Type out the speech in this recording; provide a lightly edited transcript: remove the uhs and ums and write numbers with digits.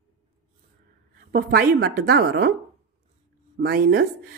இப்போ 5 மட்டும்தான் வரும். மைனஸ்.